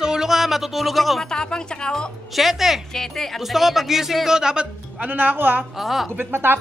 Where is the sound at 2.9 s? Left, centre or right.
Centre.